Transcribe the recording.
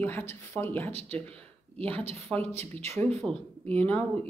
You had to fight, you had to fight to be truthful, you know.